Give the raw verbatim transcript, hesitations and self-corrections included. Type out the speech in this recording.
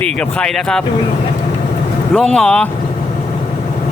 ติกับใครนะครับ ลงเหรอ?